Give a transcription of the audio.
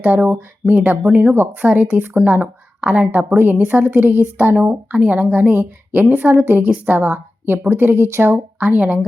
మీ డబ్బు నేను ఒకసారే తీసుకున్నాను, అలాంటప్పుడు ఎన్నిసార్లు తిరిగి ఇస్తాను అని అనగానే, ఎన్నిసార్లు తిరిగిస్తావా, ఎప్పుడు తిరిగిచ్చావు అని అనగా.